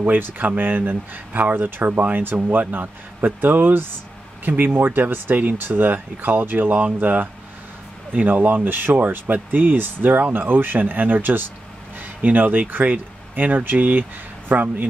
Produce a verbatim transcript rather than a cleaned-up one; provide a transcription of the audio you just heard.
Waves that come in and power the turbines and whatnot. But those can be more devastating to the ecology along the, you know, along the shores. But these, they're out in the ocean, and they're just, you know, they create energy from, you